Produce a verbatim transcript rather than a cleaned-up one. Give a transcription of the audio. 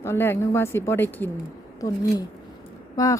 ตอนแรกนึกว่าสิบ่ได้กินต้นนี้ ว่า